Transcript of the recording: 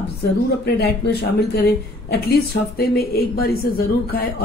ज़रूर अपने डाइट में शामिल करें। एटलीस्ट हफ्ते में एक बार इसे ज़रूर खाएं।